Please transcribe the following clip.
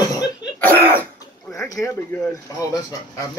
That can't be good. Oh, that's not.